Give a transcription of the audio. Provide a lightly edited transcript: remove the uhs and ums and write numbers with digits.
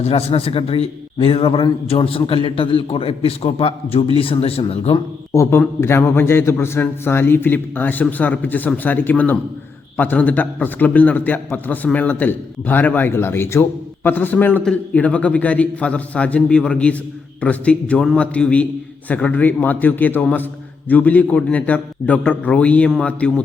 ഭദ്രാസന secretary very reverend Johnson Kallittathil core എപ്പിസ്കോപ്പ jubilee സന്ദേശം നൽകും. ഒപ്പം ഗ്രാമപഞ്ചായത്ത് പ്രസിഡന്റ് സാലി ഫിലിപ്പ് ആശംസ അർപ്പിച്ച് സംസാരിക്കുമെന്നും പത്തനംതിട്ട പ്രസ് ക്ലബ്ബിൽ നടത്തിയ പത്രസമ്മേളനത്തിൽ ഭാരവാഹികൾ അറിയിച്ചു. പത്രസമ്മേളനത്തിൽ ഇടവക വികാരി father Sajan B Varghese, trustee John Mathew V, secretary Mathew K Thomas, jubilee coordinator doctor Roy M Mathew.